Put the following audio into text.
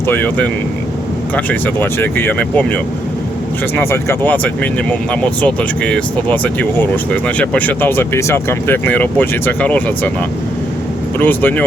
Той один К-62 чи який, я не помню. 16К20 мінімум там от соточки 120 вгору йшли. Значить, я посчитав, за 50 комплектний робочий, це хороша ціна. Плюс до нього.